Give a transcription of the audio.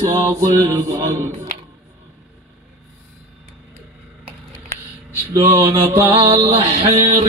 صابر. شلون اطلع حير.